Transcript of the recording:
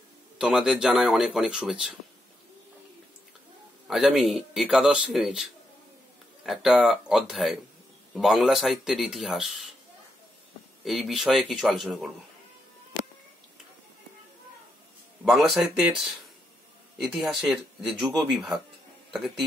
তোমাদের জানাই অনেক অনেক শুভেচ্ছা। আজ আমি একাদশ শ্রেণীর একটা অধ্যায় বাংলা সাহিত্যের ইতিহাস এই বিষয়ে কিছু আলোচনা করব। বাংলা সাহিত্যের ইতিহাসের যে যুগ বিভাগ, তাকে